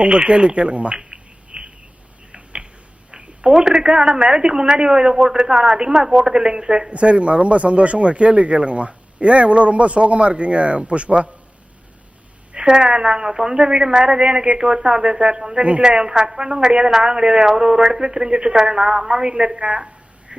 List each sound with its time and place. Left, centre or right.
0.0 s speech: right
0.9 s a sound: right
3.5 s speech: right
6.9 s speech: right
12.6 s speech: right
19.5 s a sound: right